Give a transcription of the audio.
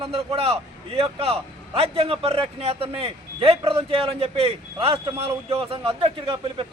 అందరూ కూడా ఈ యొక్క రాజ్యాంగ పరిరక్షణ యాత్రని జయప్రదం చేయాలని చెప్పి రాష్ట్ర మాల ఉద్యోగ సంఘ అధ్యక్షుడిగా పిలిపిస్తున్నారు.